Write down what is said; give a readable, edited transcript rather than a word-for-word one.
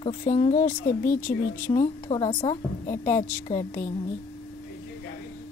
को फिंगर्स के बीच बीच में थोड़ा सा अटैच कर देंगे।